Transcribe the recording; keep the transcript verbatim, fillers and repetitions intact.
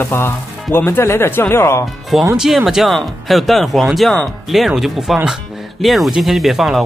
了吧？我们再来点酱料啊，黄芥末酱，还有蛋黄酱，炼乳就不放了，炼乳今天就别放了。